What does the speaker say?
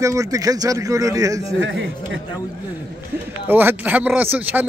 ولدك اش غنقولوا ليه؟ واحد اللحم الراس شحال؟